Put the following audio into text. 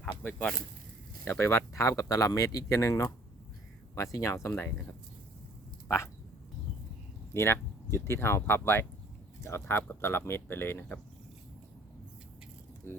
พับไว้ก่อน เดี๋ยวไปวัดทาบกับตลับเมตรอีกทีนึงเนาะ ว่าสิยาวส่ำใดนะครับ ไป นี่นะ จุดที่เราพับไว้ เดี๋ยวเอาทาบกับตลับเมตรไปเลยนะครับ